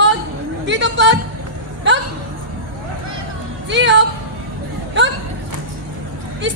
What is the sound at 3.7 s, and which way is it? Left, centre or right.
Speech, right.